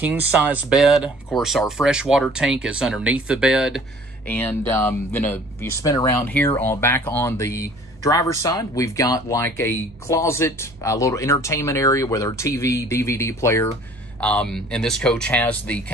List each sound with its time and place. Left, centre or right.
0.0 s speech: centre